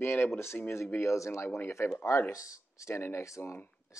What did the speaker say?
Being able to see music videos and like one of your favorite artists standing next to him,